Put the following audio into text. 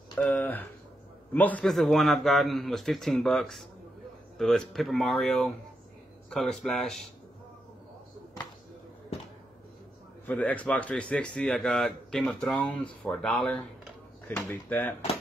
The most expensive one I've gotten was 15 bucks. It was Paper Mario Color Splash. For the Xbox 360, I got Game of Thrones for $1. Couldn't beat that.